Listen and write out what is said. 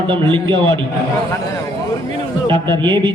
Lingavadi doctor AB.